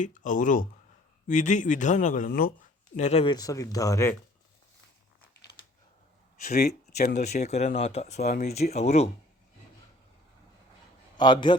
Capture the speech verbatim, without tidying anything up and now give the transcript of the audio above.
ಅವರು ವಿಧಿವಿಧಾನಗಳನ್ನು ನೆರವೇರಿಸಲಿದ್ದಾರೆ. ಶ್ರೀ ಚಂದ್ರಶೇಖರನಾಥ ಸ್ವಾಮೀಜಿ ಅವರು ಆಧ್ಯಾತ್ಮಿಕ.